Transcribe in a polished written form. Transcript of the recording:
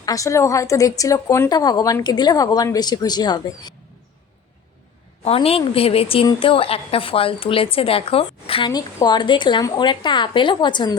আসলে ও হয়তো দেখছিল কোনটা ভগবানকে দিলে ভগবান বেশি খুশি হবে। অনেক ভেবে চিনতেও একটা ফল তুলেছে দেখো। খানিক পর দেখলাম ওর একটা আপেলও পছন্দ।